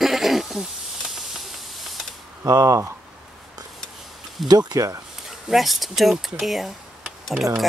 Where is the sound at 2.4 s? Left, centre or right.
Right.